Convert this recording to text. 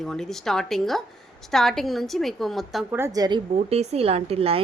ఇదిగోండి, ఇది స్టార్టింగ్ నుంచి మీకు మొత్తం కూడా జరీ బూటీస్ ఇలాంటి లైన్.